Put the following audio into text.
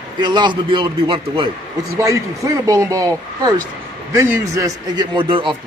It allows them to be able to be wiped away, which is why you can clean a bowling ball first, then use this and get more dirt off the